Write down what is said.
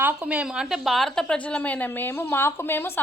మాకు మేము అంటే భారత ప్రజలమైన మేము మాకు మేము.